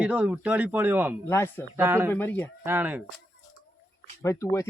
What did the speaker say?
તો ઉટળી પડ્યો આમ. લાશ છે. તાણ. ગફુરભાઈ મરી ગયા. તાણ. ભાઈ, તું.